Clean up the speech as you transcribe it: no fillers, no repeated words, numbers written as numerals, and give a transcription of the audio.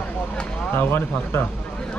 Равғани пахта.